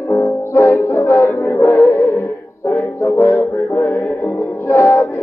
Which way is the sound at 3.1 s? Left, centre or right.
Left.